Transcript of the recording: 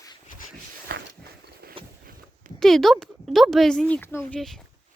Ty, dobry zniknął gdzieś.